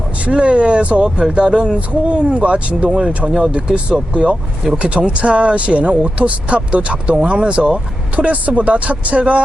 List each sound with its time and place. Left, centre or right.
0.3 s speech: right
3.2 s speech: centre
4.8 s speech: right